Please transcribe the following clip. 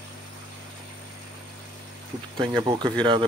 Tudo que tem a boca virada